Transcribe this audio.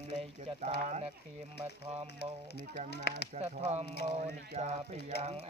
Niccatānakkhemmadhammo nikkāmassa dhammo niccāpiyaṃ.